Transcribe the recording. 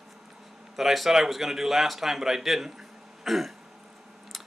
That I said I was going to do last time, but I didn't.